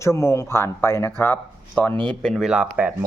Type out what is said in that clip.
ชั่วโมงผ่านไปนะครับ ตอนนี้เป็นเวลา 8 โม